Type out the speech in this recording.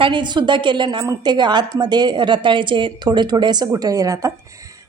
सुद्धा केलं ना, मग ते आतमध्ये रताळ्याचे थोडे थोडे असं घोटाळे राहतात.